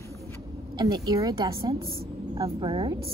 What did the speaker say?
And the iridescence of birds.